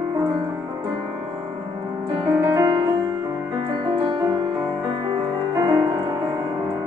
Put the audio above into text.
(no speech)